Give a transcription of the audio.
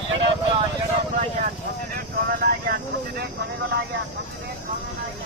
ଇଆଡ଼େ ଆସ, ଇଆଡ଼େ ଆସ ଆଜ୍ଞା, ଛତି ରେଟ୍ କମିଲା ଆଜ୍ଞା, ଛତି ରେଟ୍ କମିଗଲା ଆଜ୍ଞା, ଛତି ରେଟ୍ କମିଗଲା ଆଜ୍ଞା।